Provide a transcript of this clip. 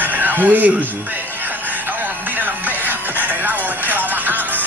Easy. I wanna beat in the back, and I wanna kill all my ops.